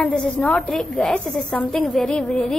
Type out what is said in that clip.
And this is not trick guys, this is something very very